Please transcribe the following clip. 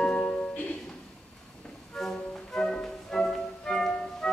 (no speech)